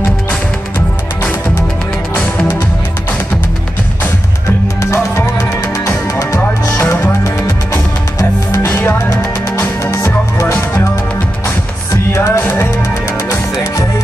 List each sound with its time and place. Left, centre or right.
4.9 s music: left
8.6 s music: left